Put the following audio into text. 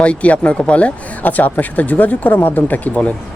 হয় কি আপনার কপালে। আচ্ছা, আপনার সাথে যোগাযোগ করার মাধ্যমটা কি বলেন?